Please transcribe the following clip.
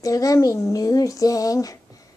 There's gonna be new thing.